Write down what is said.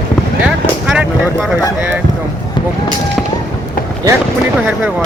একদম কাৰেক্ট। আপোনালোকক দেখুৱাইছোঁ। একদম এক মিনিটো হেৰফেৰ হোৱা।